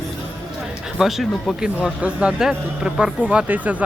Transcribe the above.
Машину покинула хто зна де, тут припаркуватися.